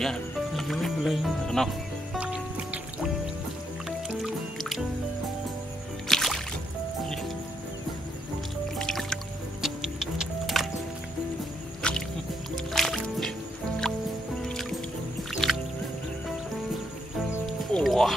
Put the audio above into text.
Ya. Ayo, belai. Kena.